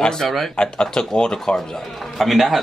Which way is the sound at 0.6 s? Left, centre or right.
Left.